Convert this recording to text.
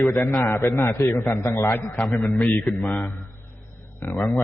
อยู่แต่เป็นหน้าที่ของท่านทั้งหลายจะทำให้มันมีขึ้นมา หวังว่า